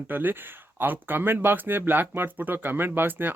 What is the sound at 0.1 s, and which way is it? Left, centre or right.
Speech, right.